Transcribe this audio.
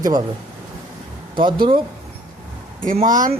পাবে। তদ্রূপ ইমান।